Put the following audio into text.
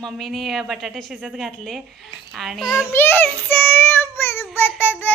मम्मीने बटाटे शिजत घातले आणि.